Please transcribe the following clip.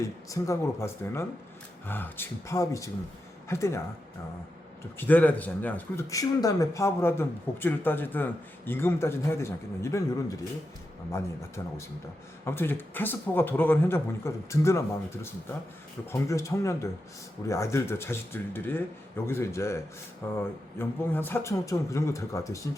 생각으로 봤을 때는 아, 지금 파업이 지금 할 때냐, 좀 기다려야 되지 않냐. 그래도 키운 다음에 파업을 하든 복지를 따지든 임금을 따지든 해야 되지 않겠냐, 이런 여론들이 많이 나타나고 있습니다. 아무튼 이제 캐스퍼가 돌아가는 현장 보니까 좀 든든한 마음이 들었습니다. 그리고 광주의 청년들, 우리 아들들, 자식들이 여기서 이제 연봉이 한 4천, 5천 그 정도 될 것 같아요.